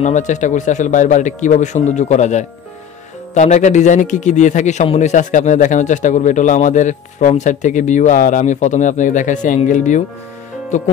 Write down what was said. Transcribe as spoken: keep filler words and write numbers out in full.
আমরা চেষ্টা করছি আসলে বাইরের বাড়িটা কীভাবে সৌন্দর্য করা যায়। তো আমরা একটা ডিজাইনে কী কী দিয়ে থাকি সম্পূর্ণ আজকে আপনাদের দেখানোর চেষ্টা করবো। এটা হলো আমাদের ফ্রন্ট সাইড থেকে ভিউ, আর আমি প্রথমে আপনাকে দেখাচ্ছি অ্যাঙ্গেল ভিউ। তো।